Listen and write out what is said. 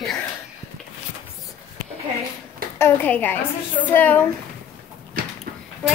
Okay. Okay, guys. So.